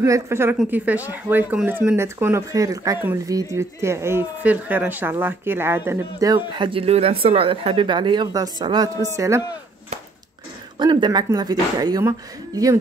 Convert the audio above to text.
البنات، كيفاش راكم؟ كيفاش احوالكم؟ نتمنى تكونوا بخير. يلقاكم الفيديو تاعي في الخير ان شاء الله. كالعادة نبداو الحاجة الأولى، نصلوا على الحبيب عليه أفضل الصلاة والسلام، ونبدا معكم la vidéo تاع اليوم.